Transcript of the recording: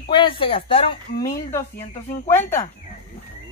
Pues se gastaron 1250.